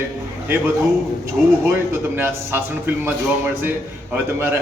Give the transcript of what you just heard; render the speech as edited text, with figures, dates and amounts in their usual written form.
એ બધું જોવું હોય તો તમને આ સાસણ ફિલ્મમાં જોવા મળશે. હવે તમારે.